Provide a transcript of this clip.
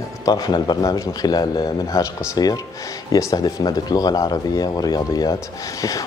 طرحنا البرنامج من خلال منهاج قصير يستهدف مادة اللغة العربية والرياضيات.